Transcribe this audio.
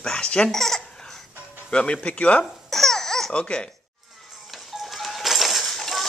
Sebastian, you want me to pick you up? Okay.